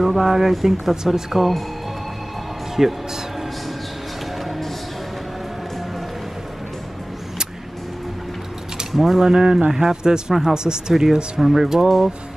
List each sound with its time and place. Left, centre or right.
0.0 s speech: centre
2.8 s speech: centre
8.9 s speech: centre
9.2 s speech: centre